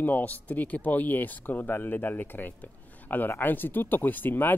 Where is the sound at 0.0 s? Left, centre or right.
Left.